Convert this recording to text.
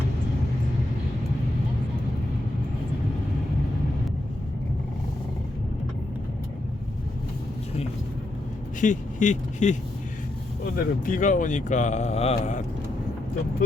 히히히. 오늘은 비가 오니까 좀.